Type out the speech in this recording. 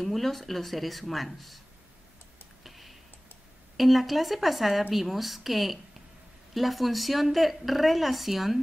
Los seres humanos. En la clase pasada vimos que la función de relación